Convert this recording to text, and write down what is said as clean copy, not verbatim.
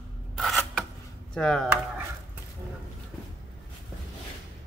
자.